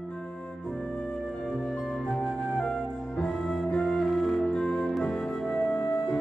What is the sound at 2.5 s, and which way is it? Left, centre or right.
Music, left.